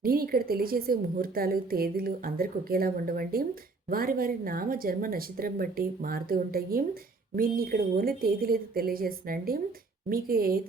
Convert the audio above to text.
నేను ఇక్కడ తెలియజేసే ముహూర్తాలు, తేదీలు అందరికీ ఒకేలా ఉండవండి. వారి వారి నామ జన్మ నక్షత్రం బట్టి మారుతూ ఉంటాయి. మీరు ఇక్కడ ఓన్లీ తేదీలు అయితే తెలియజేస్తున్నాండి. మీకు ఏ